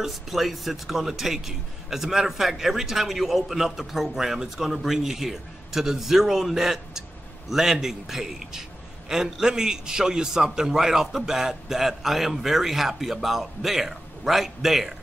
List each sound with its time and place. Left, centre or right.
0.0 s speech: centre